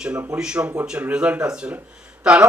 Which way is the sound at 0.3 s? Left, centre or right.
Centre.